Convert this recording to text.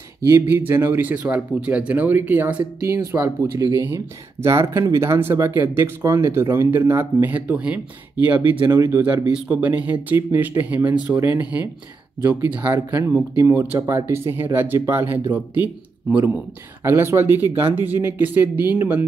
ये भी जनवरी से सवाल पूछ लिया। जनवरी के यहाँ से 3 सवाल पूछ लिए गए हैं। झारखंड विधानसभा के अध्यक्ष कौन थे? तो रविंद्रनाथ महतो हैं, ये अभी जनवरी 2020 को बने हैं। चीफ मिनिस्टर हेमंत सोरेन हैं जो कि झारखंड मुक्ति मोर्चा पार्टी से हैं। राज्यपाल हैं द्रौपदी मुर्मू। अगला सवाल देखिए, गांधी जी ने किसे दीन